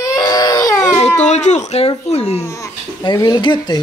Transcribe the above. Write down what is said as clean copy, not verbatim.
I told you, careful eh. I will get eh.